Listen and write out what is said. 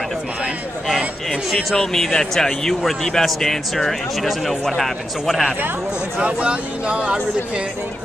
Friend of mine, and she told me that you were the best dancer, and she doesn't know what happened. So what happened? Well, you know, I really can't.